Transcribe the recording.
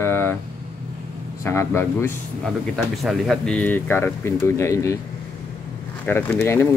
Sangat bagus. Lalu kita bisa lihat di karet pintunya ini. Karet pintunya ini.